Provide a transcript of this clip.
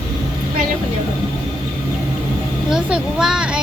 แม่เล่นคนเดียวเลย รู้สึกว่าไอ